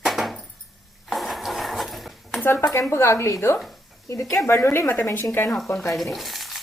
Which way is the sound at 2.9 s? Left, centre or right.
Left.